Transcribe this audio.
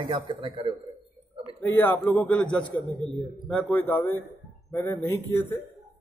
कि आप कितने खरे उतरे? नहीं, ये आप लोगों के लिए जज करने के लिए, मैं कोई दावे मैंने नहीं किए थे।